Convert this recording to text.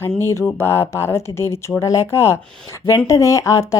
కన్నీరు పార్వతీదేవి చూడలేక వెంటనే ఆ